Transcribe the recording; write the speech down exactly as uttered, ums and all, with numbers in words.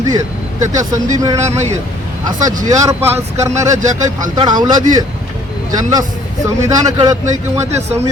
आहेत त्या त्या संधी मिळणार नाही आहेत. असा जी आर पास करणाऱ्या ज्या काही फालतड अवलादी आहेत, ज्यांना संविधान कळत नाही किंवा ते संविधान.